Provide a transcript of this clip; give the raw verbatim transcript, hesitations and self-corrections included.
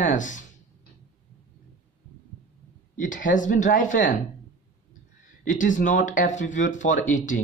It has been ripened. It is not appropriate for eating.